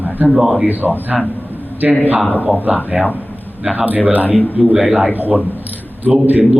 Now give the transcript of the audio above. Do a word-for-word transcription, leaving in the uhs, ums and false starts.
ท่านรองอดิศรท่านแจ้งความกับกองปราบแล้วนะครับ ในเวลานี้อยู่หลาย ๆ คน รวมถึง